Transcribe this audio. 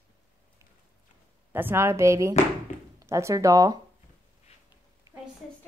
That's not a baby. That's her doll. My sister.